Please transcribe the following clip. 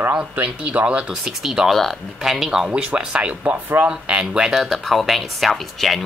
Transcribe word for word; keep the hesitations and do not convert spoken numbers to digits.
Around twenty dollars to sixty dollars, depending on which website you bought from and whether the power bank itself is genuine.